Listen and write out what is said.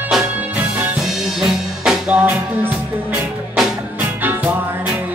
Children got to find.